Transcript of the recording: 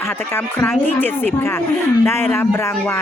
หัตถกรรมครั้งที่ 70 ค่ะ ได้รับรางวัล